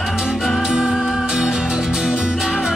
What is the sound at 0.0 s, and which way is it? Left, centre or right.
Music, centre.